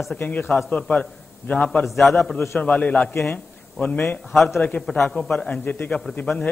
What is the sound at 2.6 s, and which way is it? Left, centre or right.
A man's voice, left.